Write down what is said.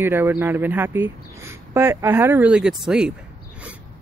I would not have been happy. But I had a really good sleep.